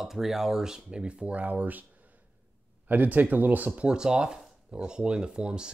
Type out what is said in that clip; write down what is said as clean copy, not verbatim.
3 hours, maybe 4 hours. I did take the little supports off that were holding the Form